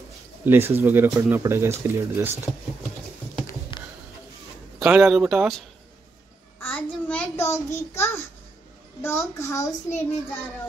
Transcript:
Laces वगैरह करना पड़ेगा इसके लिए एडजस्ट। कहाँ जा रहे हो बेटा आज? आज मैं डॉगी का डॉग हाउस लेने जा रहा हूँ।